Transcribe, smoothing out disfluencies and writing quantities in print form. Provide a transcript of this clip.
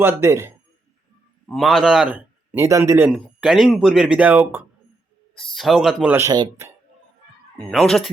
পড়ুয়াদের মা দাদার নিদান দিলেন ক্যানিং পূর্বের বিধায়ক শওকত মোল্লা সাহেব। নওশাদ।